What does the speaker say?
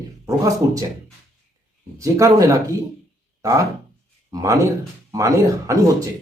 প্রকাশ করছেন, যে কারণে নাকি তার মানের হানি হচ্ছে।